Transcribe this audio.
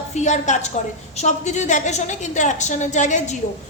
Fear কাজ করে। সব কিছু দেখে শোনে, কিন্তু অ্যাকশনের জায়গায় জিরো।